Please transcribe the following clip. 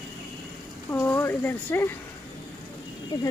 और इधर से इधर।